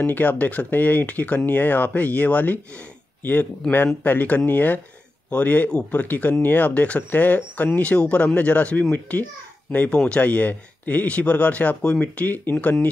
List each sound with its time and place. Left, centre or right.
0.0 s speech: left